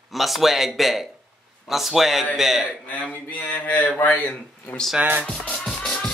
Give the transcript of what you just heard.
My swag back. My swag back. Man, we be in here writing, you know what I'm saying?